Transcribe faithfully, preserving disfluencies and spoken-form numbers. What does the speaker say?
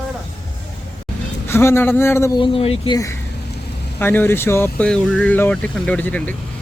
അപ്പോൾ നടന്ന് നടന്ന് പോകുന്ന വഴിക്ക് അനു ഒരു ഷോപ്പ് ഉള്ളോട്ട് കണ്ടുപിടിച്ചിട്ടുണ്ട്.